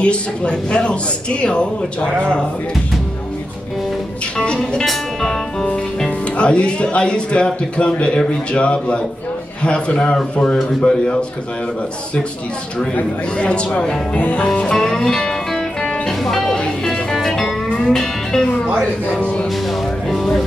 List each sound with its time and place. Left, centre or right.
0.0 s speech: left
4.5 s music: centre
6.0 s speech: left
13.4 s speech: left
14.5 s music: centre
20.1 s vehicle: centre